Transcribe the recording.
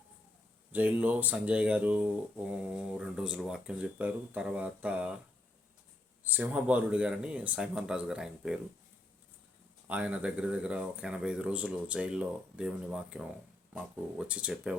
జైల్లో సంజయ్ గారు 2 రోజులు వాక్యం చెప్పారు. తర్వాత సింహబాలుడు గారని సైమన్ రాజు గారు ఆయన పేరు, ఆయన దగ్గర దగ్గర ఒక 85 రోజులు జైల్లో దేవుని వాక్యం మాకు వచ్చి చెప్పేవారు.